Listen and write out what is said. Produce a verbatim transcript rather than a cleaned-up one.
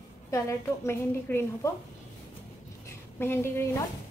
কালাৰটো মেহেন্দি গ্ৰীণ হ'ব। মেহেন্দি গ্ৰীণত।